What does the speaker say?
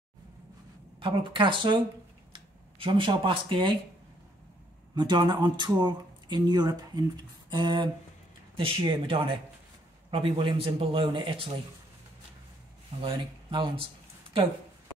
Pablo Picasso, Jean-Michel Basquiat, Madonna on tour in Europe in this year, Madonna. Robbie Williams in Bologna, Italy. Maloney, Malins. Go.